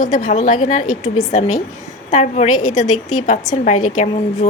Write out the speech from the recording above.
চলতে ভালো লাগে না, একটু বিশ্রাম নেই। তারপরে এটা দেখতেই পাচ্ছেন বাইরে কেমন রোদ।